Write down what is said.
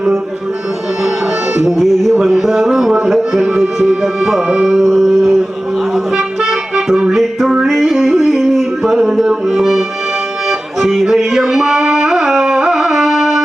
இங்கேயே வந்தாலும் வண்ண கண்டு சிறப்பா துள்ளி துள்ளி நீ பதம்மா சீதையம்மா.